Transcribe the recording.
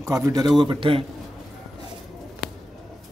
काफ़ी डरे हुए पट्टे हैं।